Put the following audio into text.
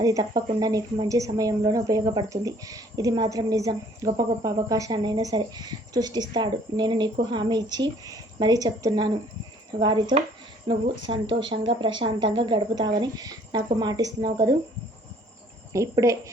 అది తప్పకుండా నీకు మంచి సమయంలోనే ఉపయోగపడుతుంది. ఇది మాత్రం నిజం. గొప్ప గొప్ప అవకాశాన్నైనా సరే సృష్టిస్తాడు. నేను నీకు హామీ ఇచ్చి మరీ చెప్తున్నాను. వారితో నువ్వు సంతోషంగా ప్రశాంతంగా గడుపుతావని నాకు మాటిస్తున్నావు కదూ? ఇప్పుడే.